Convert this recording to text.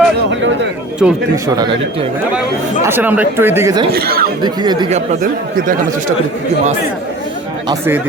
3400 টাকা বিক্রি হয়ে গেল। আসেন আমরা একটু এদিকে যাই, দেখি এদিকে আপনাদের কি দেখানোর চেষ্টা করি কি কি মাছ আছে এদিকে।